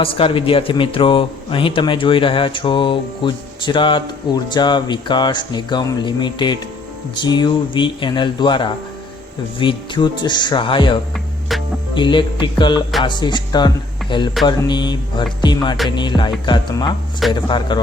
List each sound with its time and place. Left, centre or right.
0.0 s speech: left
11.9 s speech: centre